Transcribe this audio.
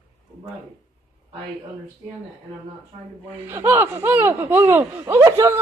Right. I understand that, and I'm not trying to blame you or anybody else. I'm just saying.